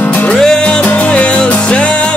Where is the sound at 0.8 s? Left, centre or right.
Left.